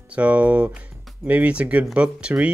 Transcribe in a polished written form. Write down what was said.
So maybe it's a good book to read.